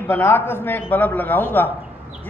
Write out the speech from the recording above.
बना के उसमें एक बल्ब लगाऊंगा।